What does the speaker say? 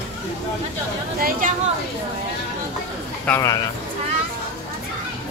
等一下换我。当然了。